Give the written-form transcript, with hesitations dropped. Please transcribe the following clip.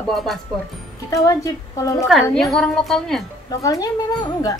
Bawa paspor? Kita wajib kalau lokalnya. Bukan, Yang orang lokalnya. Lokalnya memang enggak.